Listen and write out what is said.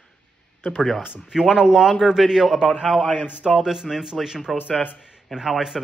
They're pretty awesome. If you want a longer video about how I install this in the installation process and how I set